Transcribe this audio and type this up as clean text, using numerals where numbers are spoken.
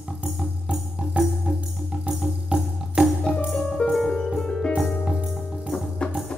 (no speech)